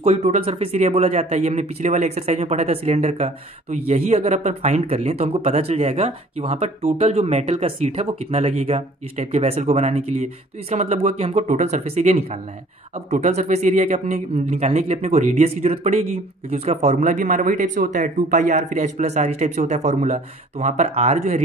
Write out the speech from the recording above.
कोई total surface area बोला जाता है। ये हमने पिछले वाले एक्सरसाइज में पढ़ा था सिलेंडर का। तो यही अगर अपन फाइंड कर लें तो हमको पता चल जाएगा कि वहाँ पर टोटल जो मेटल का सीट है वो कितना लगेगा इस टाइप के वेसल को बनाने के लिए। तो इसका मतलब हुआ कि हमको total surface area निकालना है। अब total surface area के अपने निकालने के लिए अपने को रेडियस की जरूरत पड़ेगी, क्योंकि उसका फॉर्मूला भी हमारा वही टाइप से होता है, 2 पाई आर फिर H plus are, इस टाइप से होता है फॉर्मूला। तो वहाँ पर आर जो है।